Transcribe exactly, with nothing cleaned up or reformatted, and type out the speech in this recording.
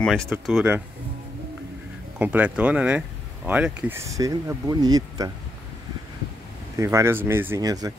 Uma estrutura completona, né? Olha que cena bonita. Tem várias mesinhas aqui.